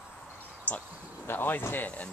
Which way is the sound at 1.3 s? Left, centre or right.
Left.